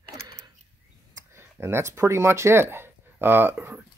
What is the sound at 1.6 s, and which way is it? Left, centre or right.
Speech, right.